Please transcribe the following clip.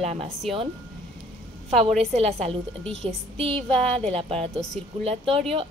Inflamación, favorece la salud digestiva, del aparato circulatorio.